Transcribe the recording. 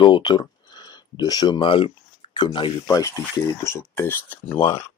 D'autres de ce mal qu'on n'arrivait pas à expliquer, de cette peste noire.